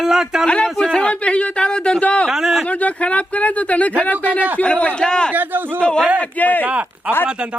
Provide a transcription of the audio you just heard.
કલાક ચાલુ રહેશે. અરે પૂછવા બેસી ગયો તારો ધંધો. તાણે. અમર જો ખરાબ કરે તો તને ખરાબ કરી નાખ્યો. અરે પછલા, ઘેર જાઉં છું. તું તો વાર રાખજે. પૈસા, આપણા ધંધા.